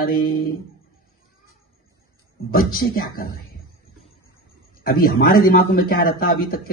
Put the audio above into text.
रहे, बच्चे क्या कर रहे हैं। अभी हमारे दिमाग में क्या रहता अभी तक के।